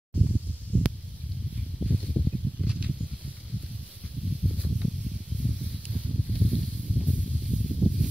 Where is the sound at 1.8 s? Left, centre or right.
Right.